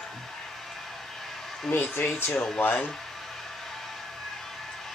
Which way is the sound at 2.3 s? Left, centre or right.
Left.